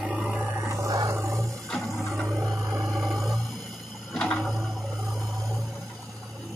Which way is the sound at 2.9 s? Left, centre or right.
Centre.